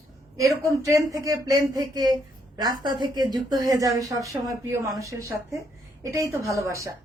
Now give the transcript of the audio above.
এরকম ট্রেন থেকে, প্লেন থেকে, রাস্তা থেকে যুক্ত হয়ে যাবে সবসময় প্রিয় মানুষের সাথে। এটাই তো ভালোবাসা।